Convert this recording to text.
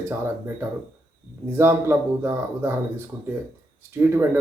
చాలా better. Nizam club ఉదాహరణ తీసుకుంటే స్ట్రీట్ వెండర్.